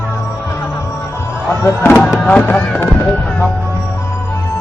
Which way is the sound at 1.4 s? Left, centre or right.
Left.